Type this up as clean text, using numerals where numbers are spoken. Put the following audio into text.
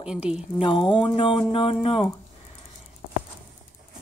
Indy. No, no, no, no.